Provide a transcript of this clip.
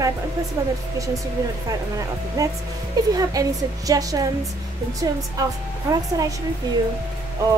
And press the bell notification so you'll be notified on when I upload next. If you have any suggestions in terms of products that I should review or